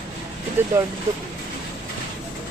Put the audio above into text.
ಇದು ದೊಡ್ಡದು.